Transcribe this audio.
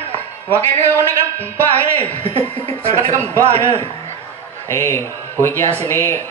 Wah, kene ngene kan kembang ini. Kene kembang. Eh, kowe iki asline.